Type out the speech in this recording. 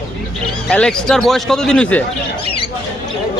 অ্যালেক্সটার বয়স কতদিন হয়েছে?